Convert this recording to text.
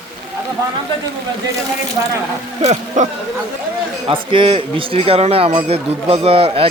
আজকে বৃষ্টির কারণে আমাদের দুধ বাজার।